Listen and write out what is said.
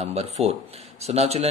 Number 4. So now children,